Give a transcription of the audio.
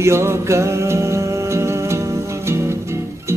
Carioca.